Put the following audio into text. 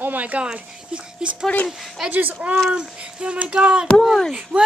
Oh my god. He's putting Edge's arm. Oh my god. One.